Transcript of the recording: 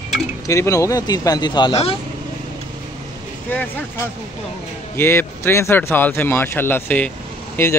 तकरीबन हो गए 30-35 साल। 63 साल से ऊपर हो गए। ये 63 साल से माशाल्लाह से इस।